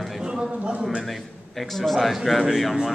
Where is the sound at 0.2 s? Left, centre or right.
Right.